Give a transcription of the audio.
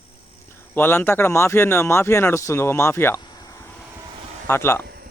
వాళ్ళంతా అక్కడ mafia mafia నడుస్తుంది, ఒక మాఫియా అట్లా.